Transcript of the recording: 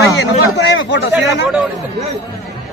నువ్వు పట్టుకునే ఫోటో.